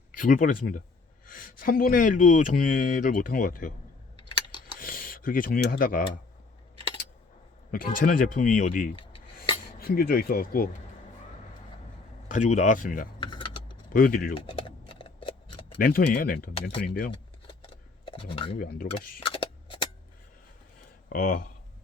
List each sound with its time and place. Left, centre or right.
0.2 s speech: left
4.8 s speech: left
7.7 s speech: left
12.3 s speech: left
13.1 s typing: centre
13.9 s speech: left
14.3 s tick-tock: left
15.8 s speech: left
18.0 s a sound: left
21.1 s speech: left